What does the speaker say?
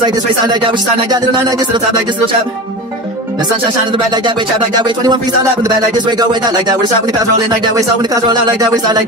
Like this way, side like that, we side like that, little nine like this, little tap like this, little trap. The sunshine shine in the back like that way, trap like that way, 21 freestyle that, when the back like this way, go way that like that, with the side when the clouds roll in like that way, side when the clouds roll out like that way, side like.